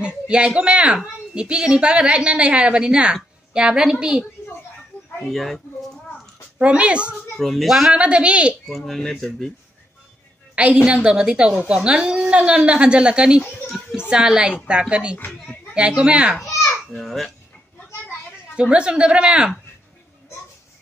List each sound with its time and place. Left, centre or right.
0.0 s a woman's voice: centre
5.3 s speech: centre
6.6 s speech: centre
7.3 s speech: centre
7.9 s a woman's voice: centre
8.6 s speech: centre
10.5 s a woman's voice: centre
16.9 s speech: centre
18.6 s a woman's voice: centre